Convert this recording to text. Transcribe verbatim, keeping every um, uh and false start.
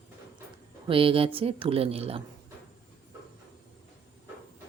হয়ে গেছে, তুলে নিলাম।